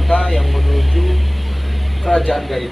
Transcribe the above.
Yang menuju kerajaan gaib.